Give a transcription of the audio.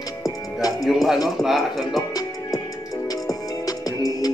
Yung ano, mga kasandok, yung